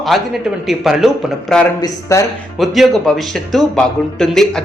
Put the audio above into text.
ఆగినటువంటి పనులు పునఃప్రారంభిస్తారు. ఉద్యోగ భవిష్యత్తు బాగుంటుంది.